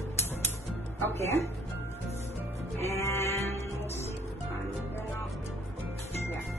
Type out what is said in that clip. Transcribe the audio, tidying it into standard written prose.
Okay. And I'm gonna, yeah.